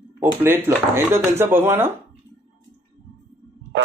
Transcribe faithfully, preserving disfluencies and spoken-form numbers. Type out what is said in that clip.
ఓ ప్లేట్లో. ఏంటో తెలుసా బహుమానం?